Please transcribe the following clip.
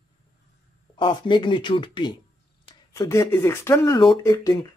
of magnitude P. So there is external load acting.